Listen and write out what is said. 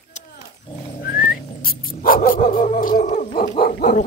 Puro.